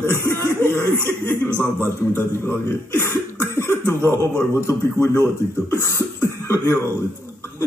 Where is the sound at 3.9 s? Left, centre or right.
Left.